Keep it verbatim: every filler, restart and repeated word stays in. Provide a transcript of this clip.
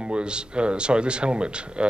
Was, uh, sorry, this helmet. Uh,